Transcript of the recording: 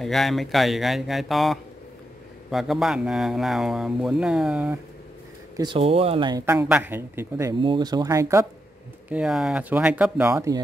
Gai máy cày, gai to. Và các bạn nào muốn cái số này tăng tải thì có thể mua cái số 2 cấp. Cái số 2 cấp đó thì.